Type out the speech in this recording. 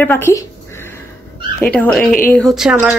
পাখি। এই হচ্ছে আমার।